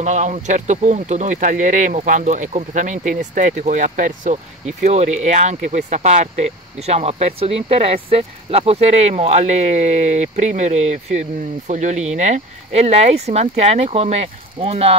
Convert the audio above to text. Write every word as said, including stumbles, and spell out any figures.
A un certo punto noi taglieremo, quando è completamente inestetico e ha perso i fiori e anche questa parte, diciamo, ha perso di interesse, la poteremo alle prime foglioline e lei si mantiene come una